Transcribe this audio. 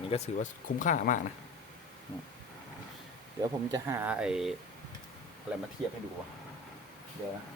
นี่ก็ถือว่าคุ้มค่ามากนะ เดี๋ยวผมจะหาไอ้ อะไรมาเทียบให้ดูวะ เดี๋ยวนะ